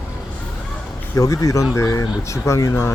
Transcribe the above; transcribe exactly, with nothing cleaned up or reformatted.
여기도 이런데 뭐 지방이나.